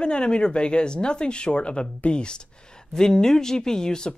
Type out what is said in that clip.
7nm Vega is nothing short of a beast. The new GPU